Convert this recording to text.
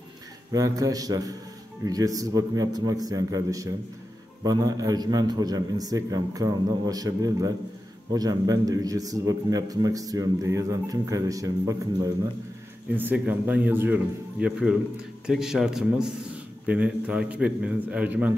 Ve arkadaşlar, ücretsiz bakım yaptırmak isteyen kardeşlerim bana Ercüment Hocam Instagram kanalından ulaşabilirler. Hocam ben de ücretsiz bakım yaptırmak istiyorum diye yazan tüm kardeşlerim bakımlarını Instagram'dan yazıyorum, yapıyorum. Tek şartımız beni takip etmeniz. Ercüment.